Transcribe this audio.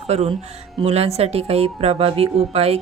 करून मुलांसाठी काही प्रभावी उपाय.